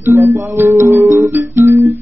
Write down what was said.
Wa o.